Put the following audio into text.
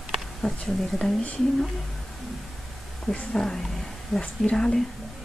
Faccio vedere da vicino, questa è la spirale.